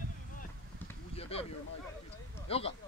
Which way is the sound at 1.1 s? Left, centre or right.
Centre.